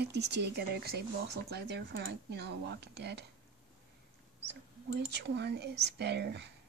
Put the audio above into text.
These two together because they both look like they're from, like, you know, Walking Dead. So which one is better?